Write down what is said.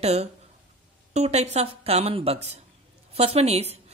Two types of common bugs. First one is